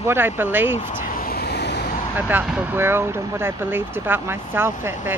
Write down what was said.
What I believed about the world and what I believed about myself at that